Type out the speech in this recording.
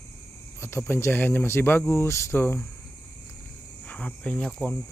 Atau pencahayaannya masih bagus tuh. HP-nya.